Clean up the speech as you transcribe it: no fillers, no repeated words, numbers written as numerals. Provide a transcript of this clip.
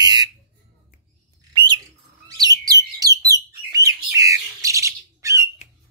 (no speech)